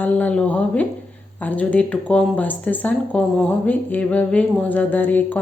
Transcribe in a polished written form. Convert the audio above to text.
লাল লালও হবে, আর যদি একটু কম ভাজতে চান কমও হবে। এভাবে মজাদার এই।